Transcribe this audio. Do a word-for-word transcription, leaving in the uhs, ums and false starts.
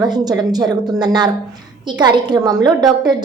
నిర్వహించడం జరుగుతుందన్నారు. ఈ కార్యక్రమంలో డాక్టర్.